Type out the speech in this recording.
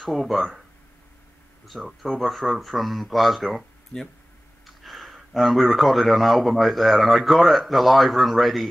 October. Was it October from Glasgow? Yep. And we recorded an album out there, and I got it, the live room ready.